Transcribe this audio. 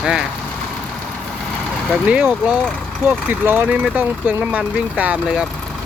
แบบนี้6ล้อพวก10ล้อนี่ไม่ต้องเปลืองน้ำมันวิ่งตามเลยครับ